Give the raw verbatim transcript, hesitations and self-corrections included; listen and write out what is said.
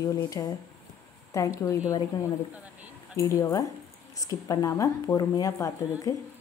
You later. Thank you. இது வரைக்கும் எனது வீடியோவை ஸ்கிப் பண்ணாமல் பொறுமையாக பார்த்ததுக்கு.